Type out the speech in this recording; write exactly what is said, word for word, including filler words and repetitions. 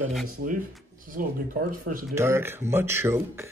That in the sleeve. It's a little good cards, first edition. Dark Machoke.